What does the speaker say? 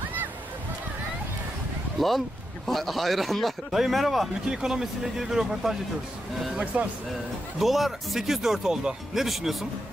Lan hayranlar. Dayı merhaba. Ülke ekonomisiyle ilgili bir röportaj yapıyoruz. Katılmak ister misin? Dolar 8.4 oldu. Ne düşünüyorsun?